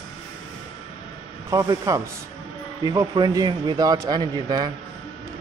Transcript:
Coffee cups. Before printing without any design.